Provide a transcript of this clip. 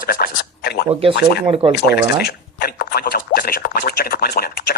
Best prices. Heading 1. Okay, swipe ಮಾಡ್ಕೊಳ್ತಾ ಹೋಗೋಣ. Heading. Find hotels. Destination. My source. Check in. -1 N. Check.